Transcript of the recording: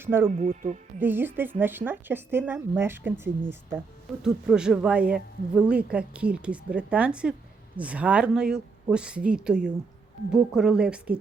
На роботу, де їздить значна частина мешканців міста. Тут проживає велика кількість британців з гарною освітою, бо королевський